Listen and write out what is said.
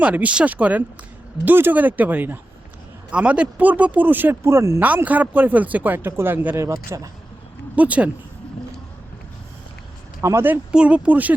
মারে, বিশ্বাস করেন, দুই চোখে দেখতে পারি না। আমাদের পূর্বপুরুষের পুরো নাম খারাপ করে ফেলছে কয়েকটা কুলাঙ্গারের বাচ্চারা, বুঝছেন? আমাদের পূর্বপুরুষের।